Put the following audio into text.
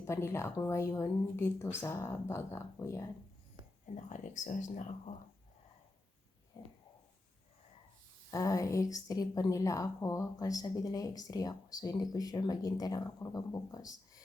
Pa nila ako ngayon dito sa baga ko yan. Naka-Lexus na ako. Yan. X-ray pa nila ako kasi sabi nila X-ray ako. So hindi ko sure, maghintay lang ako hanggang bukas.